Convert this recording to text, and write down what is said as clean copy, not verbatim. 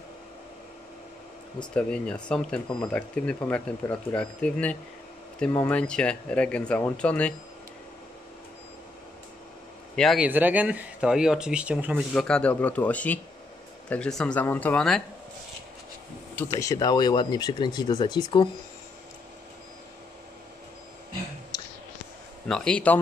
Ustawienia są, tempomat aktywny, pomiar temperatury aktywny. W tym momencie regen załączony. Jak jest regen, to i oczywiście muszą być blokady obrotu osi. Także są zamontowane. Tutaj się dało je ładnie przykręcić do zacisku. No i to.